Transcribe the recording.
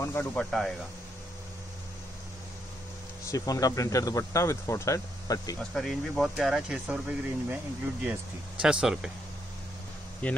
का दुपट्टा आएगा, शिफॉन का printed dupatta with four side पट्टी। इसका रेंज भी बहुत प्यारा है, 600 रुपये की रेंज में, इंक्लूड GST। 600 रुपये। ये।